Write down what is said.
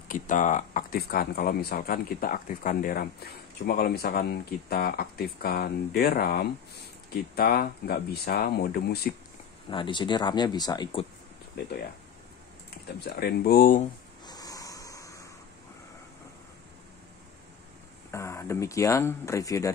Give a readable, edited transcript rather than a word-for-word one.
Kita aktifkan kalau misalkan kita aktifkan DRAM. Cuma kalau misalkan kita aktifkan DRAM, kita nggak bisa mode musik. Nah, di sini RAM-nya bisa ikut seperti itu ya. Kita bisa rainbow. Nah, demikian review dari